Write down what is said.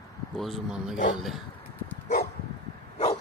Boz dumanlı geldi.